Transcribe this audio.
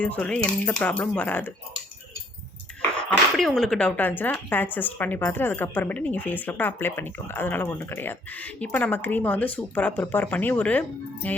சொல்லுவேன், எந்த ப்ராப்ளமும் வராது. அப்படி உங்களுக்கு டவுட்டாக இருந்துச்சுன்னா பேட்ச் டெஸ்ட் பண்ணி பார்த்துட்டு அதுக்கப்புறமேட்டு நீங்கள் ஃபேஸில் கூட அப்ளை பண்ணிக்கோங்க. அதனால் ஒன்றும் கிடையாது. இப்போ நம்ம க்ரீமை வந்து சூப்பராக ப்ரிப்பேர் பண்ணி ஒரு